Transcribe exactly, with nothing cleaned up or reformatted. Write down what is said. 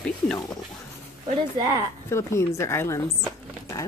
Filipino. What is that? Philippines, they're islands. The